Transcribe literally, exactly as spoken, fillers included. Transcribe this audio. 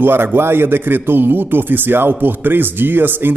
Do Araguaia decretou luto oficial por três dias em